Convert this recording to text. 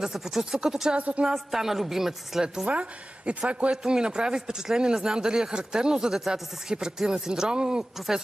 Да се почувства като част от нас, стана любимец след това. И това, което ми направи впечатление, не знам дали е характерно за децата с хиперактивен синдром, професор